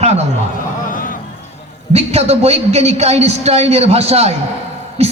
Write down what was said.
সুবহানাল্লাহ। বিখ্যাত বৈজ্ঞানিক আইনস্টাইনের ভাষায়,